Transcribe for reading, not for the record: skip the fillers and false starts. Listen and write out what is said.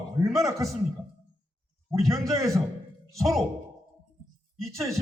얼마나 컸습니까? 우리 현장에서 서로.